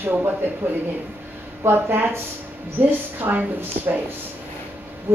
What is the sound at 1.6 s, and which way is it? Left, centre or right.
Speech, right.